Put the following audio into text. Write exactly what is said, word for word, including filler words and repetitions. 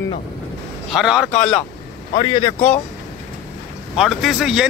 हरा और काला। और ये देखो अड़तीस, ये।